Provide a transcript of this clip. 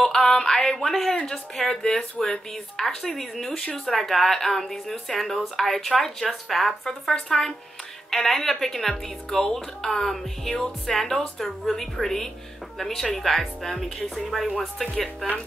I went ahead and just paired this with these new shoes that I got, these new sandals. I tried JustFab for the first time, and I ended up picking up these gold heeled sandals. They're really pretty. Let me show you guys them in case anybody wants to get them.